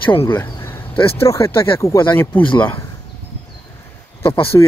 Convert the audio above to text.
Ciągle. To jest trochę tak jak układanie puzla. To pasuje.